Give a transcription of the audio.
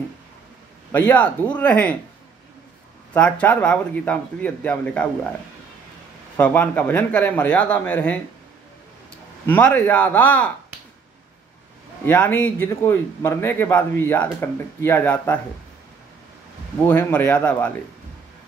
भैया दूर रहें। साक्षात भागवत गीता में तृतीय अध्याय में लिखा हुआ है। भगवान का भजन करें, मर्यादा में रहें। मर्यादा यानी जिनको मरने के बाद भी याद किया जाता है वो है मर्यादा वाले।